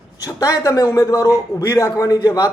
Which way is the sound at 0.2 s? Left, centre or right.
Left.